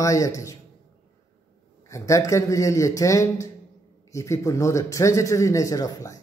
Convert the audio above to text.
My attitude. And that can be really attained if people know the transitory nature of life.